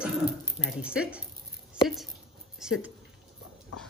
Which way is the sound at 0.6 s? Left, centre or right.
Centre.